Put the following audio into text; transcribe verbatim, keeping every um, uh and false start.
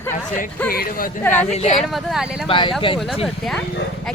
असे खेडमधून तर असे आलेल्या खेडमधून आलेल्या महिला बोलत बायकांची. होत्या.